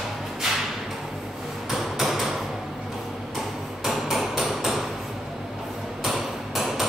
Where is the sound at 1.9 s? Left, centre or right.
Centre.